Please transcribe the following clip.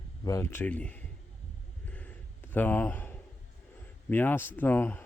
Walczyli. To miasto.